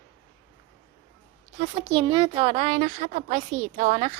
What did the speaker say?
ทัชสกรีนหน้าจอได้นะคะ ต่อไปสีจอนะคะ